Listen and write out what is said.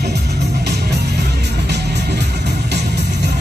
(no speech)